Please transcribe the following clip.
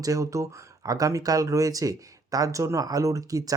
যেহেতু আগামীকাল রয়েছে, তার জন্য আলুর কি